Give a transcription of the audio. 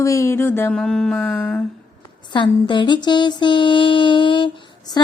వేడుదమమ్మ. సందడి చేసే.